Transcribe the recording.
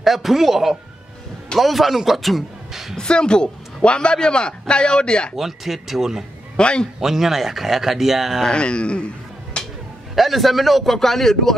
Ɛpo mu wɔ hɔ na wɔmfa no nkɔtum. Simple. Wamba bi ma na yɛ wo dea. Wɔn tetew no. Wɔn. Wɔnyɛ na yakayaka deɛ. Ɛne sɛ me ne wo kɔkora ne edu.